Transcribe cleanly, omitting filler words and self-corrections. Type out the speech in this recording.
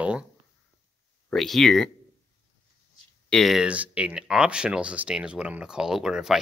Right here is an optional sustain is what I'm going to call it, where if I